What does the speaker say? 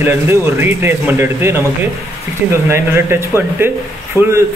இருந்து ஒரு ரீட்ரேஸ்மெண்ட் எடுத்து நமக்கு 16,900 டச் பண்ணிட்டு ஃபுல்.